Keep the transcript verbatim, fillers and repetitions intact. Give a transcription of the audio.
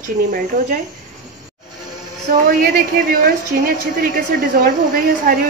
चीनी मेल्ट हो जाए। सो, ये देखिए व्यूअर्स, चीनी अच्छे तरीके से डिज़ोल्व हो गई है सारी।